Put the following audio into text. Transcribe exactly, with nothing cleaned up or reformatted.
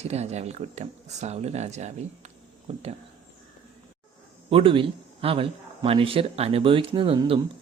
രാജാവിൽ കുറ്റം, സൗല് രാജാവിൽ കുറ്റം. ഒടുവിൽ അവൾ മനുഷ്യർ അനുഭവിക്കുന്നതെന്തും.